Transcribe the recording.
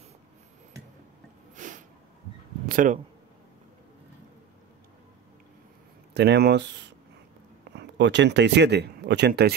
0. Tenemos 87, 87.